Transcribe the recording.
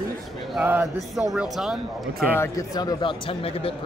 This is all real time. Okay. Gets down to about 10 megabit per